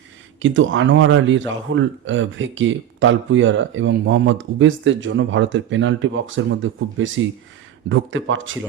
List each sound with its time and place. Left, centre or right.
0.4 s a man's voice: right